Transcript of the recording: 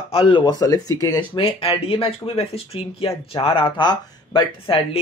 अल वसल FC के against में। And ये मैच को भी वैसे स्ट्रीम किया जा रहा था, बट सैडली।